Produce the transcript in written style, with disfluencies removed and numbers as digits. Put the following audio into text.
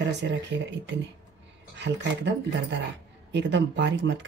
तरह से रखिएगा, इतने हल्का एकदम दरदरा, एकदम बारीक मत।